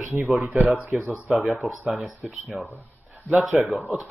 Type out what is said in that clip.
Żniwo literackie zostawia powstanie styczniowe. Dlaczego?